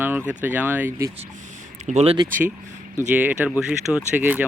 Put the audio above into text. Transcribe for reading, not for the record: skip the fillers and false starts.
বানানোর ক্ষেত্রে বলে দিচ্ছি যে এটার বৈশিষ্ট্য হচ্ছে গিয়ে যে।